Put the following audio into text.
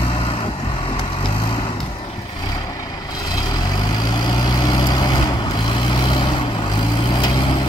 (no speech)